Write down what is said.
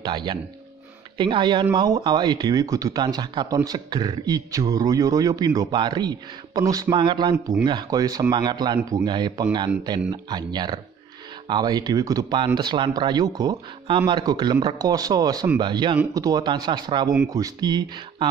Ing ayan mau awake dhewe kudu tansah katon seger, ijo, royo-royo pindha pari, penuh semangat lan bungah kaya semangat lan bungahe penganten anyar. Awake dhewe kudu pantes lan prayoga amarga gelem rekoso sembayang utawa tansah srawung Gusti.